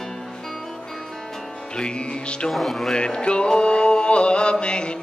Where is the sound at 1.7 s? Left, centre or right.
Left.